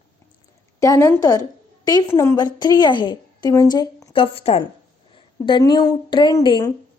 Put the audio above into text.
त्यानंतर tip number 3 आहे, ती म्हणजे kaftan, the new trending.